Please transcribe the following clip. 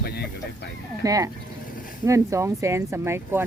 พ่อใหญ่ก็เลยไป แม่เงิน200,000สมัยก่อน